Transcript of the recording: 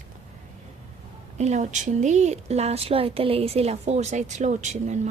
ఇలా వచ్చింది. లాస్ట్లో అయితే లేస్ ఇలా 4 సైడ్స్లో వచ్చింది అనమాట.